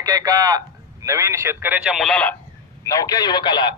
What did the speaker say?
एका नवीन शेतकऱ्याच्या मुलाला, नवख्या युवकाला.